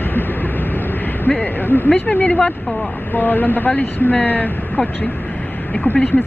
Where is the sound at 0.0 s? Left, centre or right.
Left.